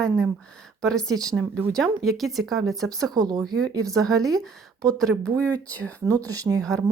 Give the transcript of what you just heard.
Пересічним людям, які цікавляться психологією і взагалі потребують внутрішньої гармонії.